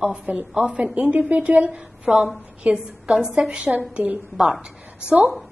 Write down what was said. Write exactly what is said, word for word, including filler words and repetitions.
Of, of an individual from his conception till birth. So,